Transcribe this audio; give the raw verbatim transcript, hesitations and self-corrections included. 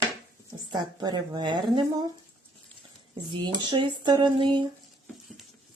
Ось так перевернемо з іншої сторони.